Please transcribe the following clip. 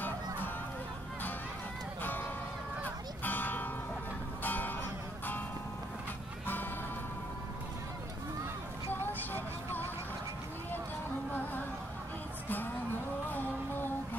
確か見えたのはいつかの。